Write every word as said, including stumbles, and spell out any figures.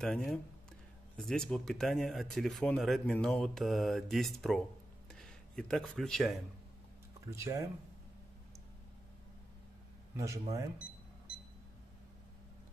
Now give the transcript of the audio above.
Питания. Здесь блок питания от телефона Redmi Note десять Pro. Итак, включаем. Включаем. Нажимаем.